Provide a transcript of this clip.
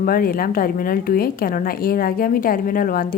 বার এলাম টার্মিনাল 2-এ, কেননা এর আগে আমি টার্মিনাল 1।